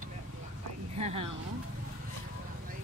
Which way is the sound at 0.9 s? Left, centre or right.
Centre.